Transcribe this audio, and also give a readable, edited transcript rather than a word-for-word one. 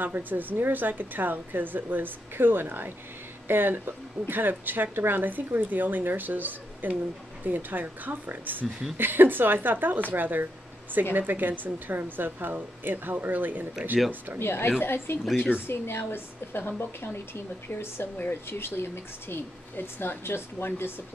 Conference, as near as I could tell, because it was Koo and I, and we kind of checked around. I think we were the only nurses in the entire conference. And so I thought that was rather significant in terms of how early integration was starting. Yeah, I think what you see now is if a Humboldt County team appears somewhere, it's usually a mixed team. It's not just one discipline.